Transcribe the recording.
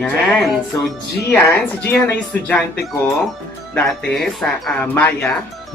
Yan. So, Gian. Si Gian ay estudyante ko dati sa Maya.